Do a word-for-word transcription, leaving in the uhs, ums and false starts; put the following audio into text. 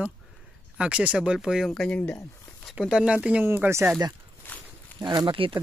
Accessible po yung kanyang daan. So, puntahan natin yung kalsada para makita.